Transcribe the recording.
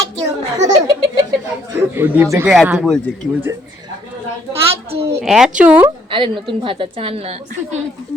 ও ডিম দেখে এত বলছে, কি বলছে? এচু। আরে নতুন ভাষা চান না।